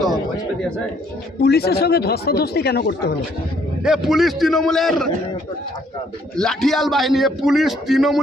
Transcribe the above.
হবে। পুলিশের সঙ্গে ধস্তাধস্তি কেন করতে হলো? এ পুলিশ তৃণমূলের লাঠিয়াল বাহিনী, এ পুলিশ তৃণমূল।